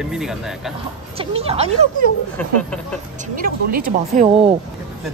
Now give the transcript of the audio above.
잼민이 같나 약간? 잼민이 아니라고요. 잼민이라고 놀리지 마세요. 근데.